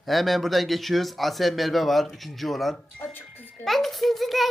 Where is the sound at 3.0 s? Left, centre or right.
Left.